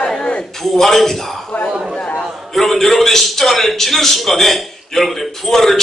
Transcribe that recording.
부활입니다. 여러분, 여러분의 십자가를 지는 순간에 여러분의 부활을